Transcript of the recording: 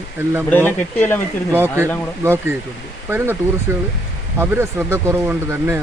എല്ലാം ഇവിടെ എല്ലാം കെട്ടിയെല്ലാം വെച്ചിരുന്നു. ബ്ലോക്ക് ചെയ്തിട്ടുണ്ട്. വരുന്ന ടൂറിസ്റ്റുകൾ അവരെ ശ്രദ്ധ കുറവ് കൊണ്ട് തന്നെ.